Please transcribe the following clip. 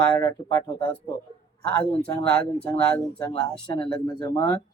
Biodata पाठवत असतो, हा अजून चांगला, अजून चांगला, अजून चांगला, अशाने लग्न जमत.